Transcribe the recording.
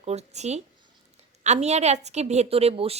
করছি। আমি আর আজকে ভেতরে বসি।